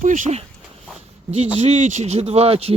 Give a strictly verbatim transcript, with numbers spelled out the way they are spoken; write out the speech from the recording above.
Пише D G чи G два чи.